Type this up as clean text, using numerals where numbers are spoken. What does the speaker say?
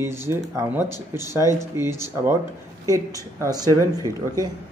Is how much? Its size is about 7 feet. Okay.